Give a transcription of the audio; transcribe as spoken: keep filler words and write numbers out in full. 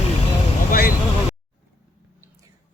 Mobile.